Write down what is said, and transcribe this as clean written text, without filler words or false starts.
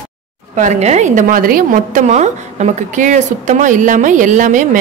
பாருங்கள், இந்த மாதிரி மொத்தமாக நமக்கு கீழே சுத்தமாக இல்லாமல் எல்லாமே.